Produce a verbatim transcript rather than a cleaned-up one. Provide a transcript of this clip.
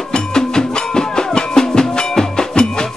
(no speech)